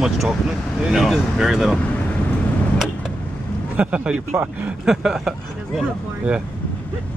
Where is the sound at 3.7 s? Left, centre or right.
Right.